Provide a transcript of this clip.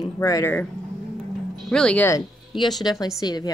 Rider. Really good. You guys should definitely see it if you